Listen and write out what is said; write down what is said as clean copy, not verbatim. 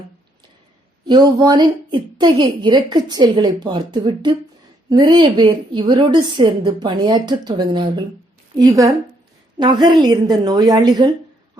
யோவானின் இத்தகைய இரக்கச் செயல்களை பார்த்துவிட்டு நிறைய பேர் இவரோடு சேர்ந்து பணியாற்றத் தொடங்கினார்கள். இவர் நகரில் இருந்த நோயாளிகள்,